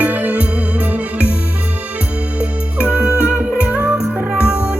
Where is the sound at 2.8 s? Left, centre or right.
Right.